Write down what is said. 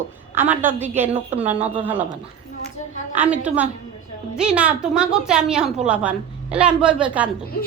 আমারটার দিকে তোমরা নজর হালাবে না। আমি তোমার জি না, তোমাকে হচ্ছে আমি এখন পোলাপান, এলে আমি বই বই কান্দু।